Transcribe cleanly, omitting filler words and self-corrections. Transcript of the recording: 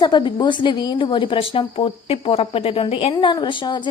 അപ്പോൾ ബിഗ് ബോസിൽ വീണ്ടും ഒരു പ്രശ്നം പൊട്ടി പുറപ്പെട്ടിട്ടുണ്ട്. എന്താണ് പ്രശ്നം എന്ന് വെച്ചാൽ,